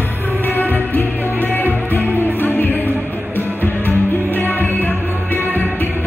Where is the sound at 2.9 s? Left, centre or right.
Right.